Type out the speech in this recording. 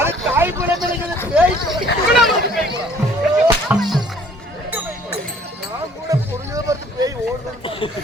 தாய் குலம் இருக்குது, பேய் குலம். நான் கூட பொருள் பார்த்து பேய் ஓடுதான்.